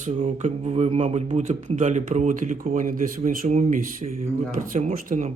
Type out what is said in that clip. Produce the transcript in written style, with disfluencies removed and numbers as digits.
Как би ви, мабуть, будете далі проводити лікування десь в іншому місці. Ви про це можете нам